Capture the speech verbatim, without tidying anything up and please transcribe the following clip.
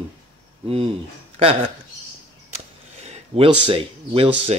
Mm. We'll see. We'll see.